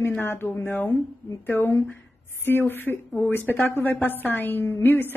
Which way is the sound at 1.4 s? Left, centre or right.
Left.